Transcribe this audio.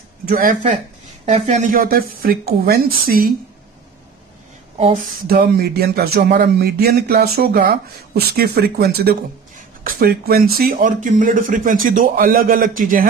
जो एफ है, एफ यानी क्या होता है, frequency of the median class. जो हमारा मीडियन क्लास होगा उसकी फ्रीक्वेंसी। देखो फ्रीक्वेंसी और क्यूमुलेटिव फ्रीक्वेंसी दो अलग अलग चीजें हैं।